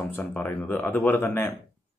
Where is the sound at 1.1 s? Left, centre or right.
Left.